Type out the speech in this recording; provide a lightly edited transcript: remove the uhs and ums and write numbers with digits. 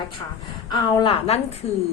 นะคะ เอาล่ะนั่นคือ